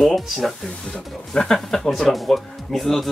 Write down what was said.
しなってる豚豚。本当だ。ここ水の。